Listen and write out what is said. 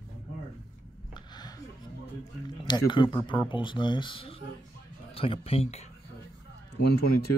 That Cooper purple's nice. It's like a pink. 122.